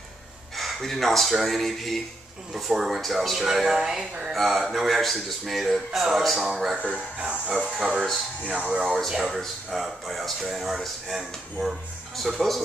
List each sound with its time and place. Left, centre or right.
0.6 s speech: centre
7.2 s speech: right
8.9 s speech: centre